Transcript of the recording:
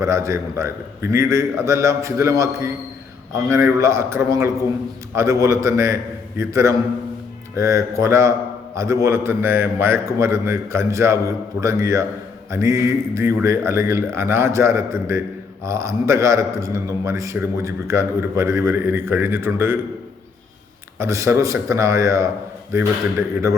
പരാജയമുണ്ടായത്. പിന്നീട് അതെല്ലാം ശിഥിലമാക്കി. അങ്ങനെയുള്ള അക്രമങ്ങൾക്കും അതുപോലെ തന്നെ ഇത്തരം കൊല, അതുപോലെ തന്നെ മയക്കുമരുന്ന്, കഞ്ചാവ് തുടങ്ങിയ അനീതിയുടെ അല്ലെങ്കിൽ അനാചാരത്തിന്റെ ആ അന്ധകാരത്തിൽ നിന്നും മനുഷ്യരെ മോചിപ്പിക്കാൻ ഒരു പരിധിവരെ എനിക്ക് കഴിഞ്ഞിട്ടുണ്ട്. അത് സർവശക്തനായ ദൈവത്തിന്റെ ഇടപെടൽ.